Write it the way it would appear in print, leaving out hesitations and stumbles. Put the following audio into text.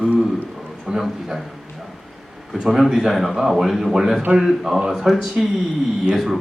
그 조명 디자이너입니다. 그 조명 디자이너가 원래 설치 예술.